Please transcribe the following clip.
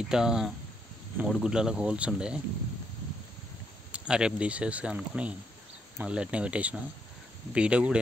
మిగతా 3 గుడ్లలో హోల్స్ ఉండే, రేపు తీసేసి అనుకుని మళ్ళీ అట్నే పెట్టేసిన. బీట కూడా.